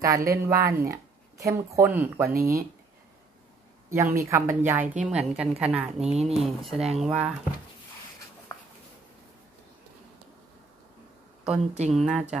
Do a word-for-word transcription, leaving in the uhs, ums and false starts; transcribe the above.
การเล่นว่านเนี่ยเข้มข้นกว่านี้ ยังมีคำบรรยายที่เหมือนกันขนาดนี้นี่แสดงว่า ต้นจริงน่าจะ